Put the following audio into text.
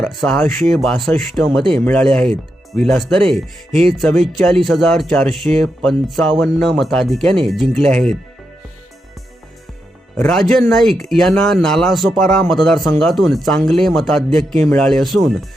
662 मते मिळाले आहेत. विलास तरे हे 44,455 मताधिक्याने जिंकले आहेत. राजन नाईक यांना नालासोपारा मतदारसंघातून चांगले मताधिक्य मिळाले असून.